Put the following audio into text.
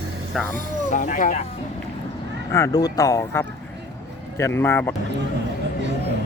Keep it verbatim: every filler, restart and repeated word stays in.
สาม สามครับ อ่าดูต่อครับ แก่นมาบัก